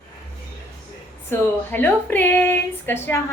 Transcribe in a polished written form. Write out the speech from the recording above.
So hello friends, कसे आहात?